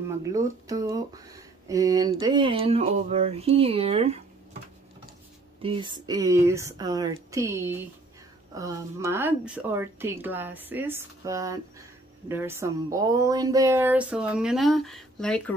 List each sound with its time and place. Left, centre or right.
0.2 s speech: centre
5.6 s a woman's voice: right; by 15.5 s centre